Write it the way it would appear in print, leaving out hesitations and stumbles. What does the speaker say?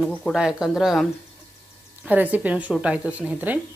ನನಗೂ ಕೂಡ, ಯಾಕಂದ್ರೆ ರೆಸಿಪಿನೂ ಶೂಟ್ ಆಯಿತು ಸ್ನೇಹಿತರೆ.